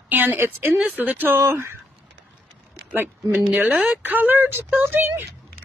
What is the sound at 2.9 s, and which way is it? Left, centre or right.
Speech, right.